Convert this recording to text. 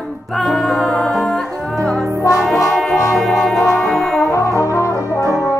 Bare å se.